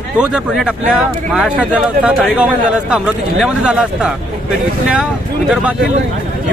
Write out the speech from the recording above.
तो जर प्रोजेक्ट आपल्या महाराष्ट्रात झाला असता, तळेगावमध्ये झाला असता, अमरावती जिल्ह्यामध्ये झाला असता, तर इथल्या विदर्भातील.